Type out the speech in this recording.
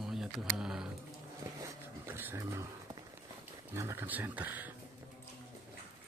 Oh ya Tuhan. Sebentar, saya mau nyalakan senter.